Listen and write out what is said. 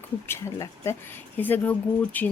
खूप छान लागतं. हे सगळं गूळ.